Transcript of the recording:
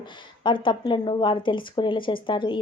వారి తప్పులను వారు తెలుసుకునేలా చేస్తారు.